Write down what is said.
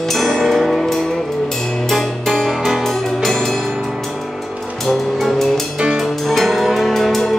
(no speech)